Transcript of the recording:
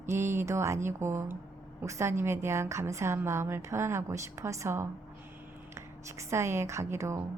예의도 아니고 목사님에 대한 감사한 마음을 표현하고 싶어서 식사에 가기로.